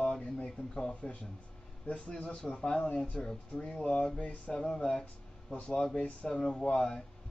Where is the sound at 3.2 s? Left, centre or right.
Centre.